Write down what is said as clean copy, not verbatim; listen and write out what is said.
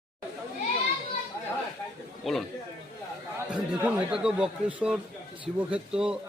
বলুন। দেখুন, এটা তো বক্রেশ্বর শিবক্ষেত্র।